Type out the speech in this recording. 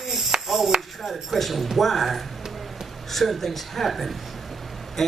Always try to question why certain things happen.